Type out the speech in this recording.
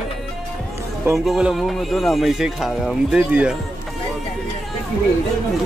तो हमको बोला मुंह में दो ना, हम ऐसे ही खाएगा, हम दे दिया।